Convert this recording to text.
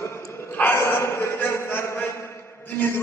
Qayrilib kelgan zarbang.